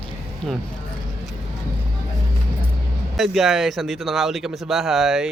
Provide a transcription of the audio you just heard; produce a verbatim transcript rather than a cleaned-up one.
Hmm. Alright guys, andito na nga uli kami sa bahay.